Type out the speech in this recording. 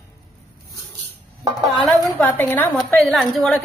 இப்போ அளவுன்னு பார்த்தீங்கன்னா மொத்தம் இதில் 5 உலக்கு.